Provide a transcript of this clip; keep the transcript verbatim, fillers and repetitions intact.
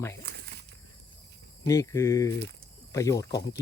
ใหม่ นี่คือประโยชน์ของ